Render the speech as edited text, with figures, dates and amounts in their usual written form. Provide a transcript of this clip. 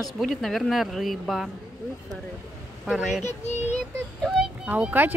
Будет, наверное, рыба. Форель. Форель. А у Кати